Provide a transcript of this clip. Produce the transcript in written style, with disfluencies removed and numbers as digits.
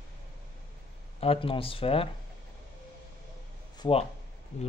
Atmosphère fois.